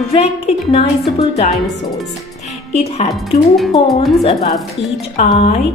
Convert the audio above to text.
Recognizable dinosaurs. It had two horns above each eye.